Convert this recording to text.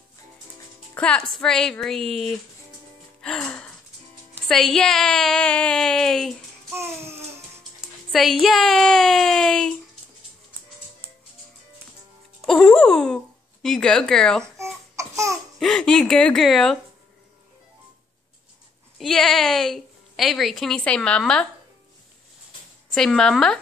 Claps for Avery. Say yay! Say yay! Ooh, you go, girl. You go, girl. Yay! Avery, can you say mama? Say mama.